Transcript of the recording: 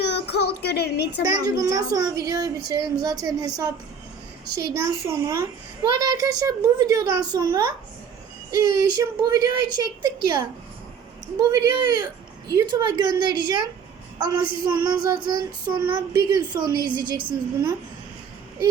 Colt görevini tamamlayacağım. Bence bundan sonra videoyu bitirelim. Zaten hesap şeyden sonra. Bu arada arkadaşlar, bu videodan sonra şimdi bu videoyu çektik ya. Bu videoyu YouTube'a göndereceğim. Ama siz ondan zaten sonra bir gün sonra izleyeceksiniz bunu.